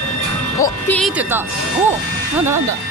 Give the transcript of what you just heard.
お、ピーって言った。お、なんだなんだ。